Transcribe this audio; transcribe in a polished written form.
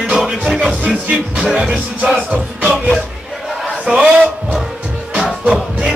Do mnie przekaz wszystkim, że najwyższy czas to do mnie. Co? To nie.